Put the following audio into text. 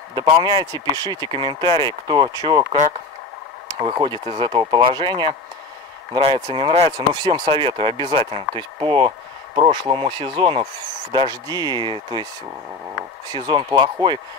Дополняйте, пишите комментарии, кто, чё, как выходит из этого положения. Нравится, не нравится. Но всем советую обязательно. То есть по прошлому сезону в дожди, то есть сезон плохой.